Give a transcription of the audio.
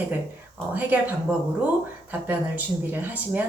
해결 방법으로 답변을 준비를 하시면.